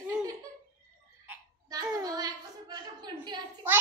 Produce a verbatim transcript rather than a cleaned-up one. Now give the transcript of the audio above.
দাদা বাবা এক বছর পরে একটা ফোন নিয়ে।